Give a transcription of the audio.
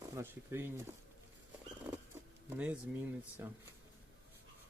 В нашій країні не зміниться.